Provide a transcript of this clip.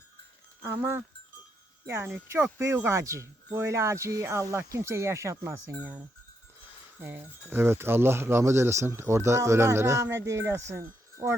Ama yani çok büyük acı. Böyle acıyı Allah kimse yaşatmasın yani. Evet, Allah rahmet eylesin orada ölenlere. Allah rahmet eylesin.